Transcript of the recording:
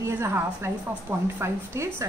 Has a half-life of 0.5 days.